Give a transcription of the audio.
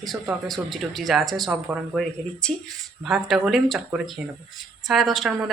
এসব তরকারি সবজি টবজি যা আছে সব গরম করে রেখে দিচ্ছি। ভাতটা হলে আমি চট করে খেয়ে নেবো। 10:30টার মধ্যে।